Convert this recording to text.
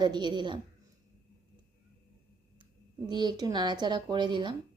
দিয়ে দিলাম, দিয়ে একটু নাড়াচাড়া করে দিলাম।